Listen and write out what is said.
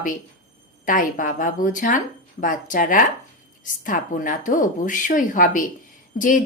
তাই বাবা বোঝান, বাচ্চারা, স্থাপনা তো অবশ্যই হবে। যে।